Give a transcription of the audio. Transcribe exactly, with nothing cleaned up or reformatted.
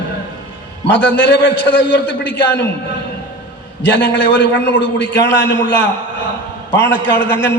മതനിരപേക്ഷത ഉയർത്തിപ്പിടിക്കാനും ജനങ്ങളെ ഒരു കണ്ണോടുകൂടി കാണാനുമുള്ള പാണക്കാട് തങ്ങൻ.